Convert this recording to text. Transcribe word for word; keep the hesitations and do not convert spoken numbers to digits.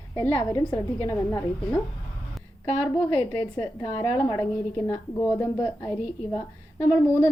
എല്ലാവരും ശ്രദ്ധിക്കണമെന്ന് അറിയിക്കുന്നു. കാർബോഹൈഡ്രേറ്റ്സ് ധാരാളം അടങ്ങിയിരിക്കുന്ന ഗോതമ്പ്, അരി ഇവ നമ്മൾ മൂന്ന്.